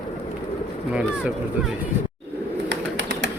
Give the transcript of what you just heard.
Maalesef burada değil.